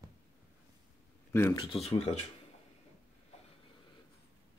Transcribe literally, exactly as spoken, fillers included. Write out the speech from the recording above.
Nie wiem, czy to słychać.